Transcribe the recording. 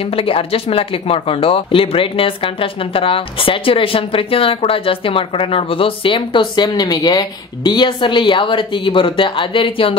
Simple ಆಗಿ adjust ಮೇಲೆ click ಮಾಡ್ಕೊಂಡು ಇಲ್ಲಿ ಬ್ರೈಟ್ನೆಸ್, ಕಾಂಟ್ರಾಸ್ಟ್, ನಂತರ ಸ್ಯಾಚುರೇಷನ್ ಪ್ರತಿಯೊಂದನ್ನ ಕೂಡ ಜಾಸ್ತಿ ಮಾಡ್ಕೊಂಡ್ರೆ ನೋಡಬಹುದು same to same ನಿಮಗೆ DS ಅಲ್ಲಿ ಯಾವ ರೀತಿ ಬರುತ್ತೆ ಅದೇ ರೀತಿ ಒಂದು.